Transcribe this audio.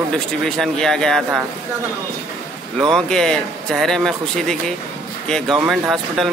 Distribution किया गया था। लोगों के चेहरे में खुशी दिखी कि गवर्नमेंट हॉस्पिटल।